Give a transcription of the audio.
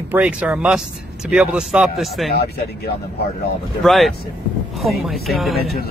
Brakes are a must to be able to stop this thing. Obviously, I didn't get on them hard at all, but they're massive. Oh my God. Same dimensions.